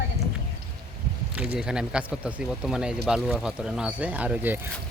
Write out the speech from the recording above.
এই যে এখানে আমি কাজ করতেছি বর্তমানে, এই যে বালু আর পাথর এনে আছে, আর ওই যে।